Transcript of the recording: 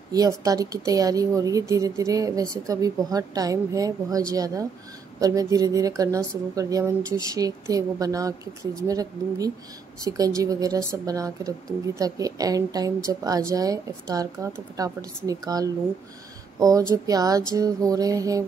ये अफ्तारी की तैयारी हो रही है धीरे धीरे। वैसे तो अभी बहुत टाइम है, बहुत ज़्यादा, पर मैं धीरे धीरे करना शुरू कर दिया। मैंने जो शेक थे वो बना के फ्रिज में रख दूँगी, शिकंजी वगैरह सब बना के रख दूँगी, ताकि एंड टाइम जब आ जाए इफ्तार का तो फटाफट से निकाल लूँ। और जो प्याज हो रहे हैं।